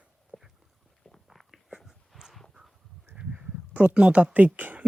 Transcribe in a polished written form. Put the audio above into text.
প্রত্নতাত্ত্বিক।